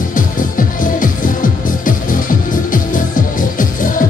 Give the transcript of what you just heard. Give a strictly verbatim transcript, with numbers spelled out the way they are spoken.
(no speech)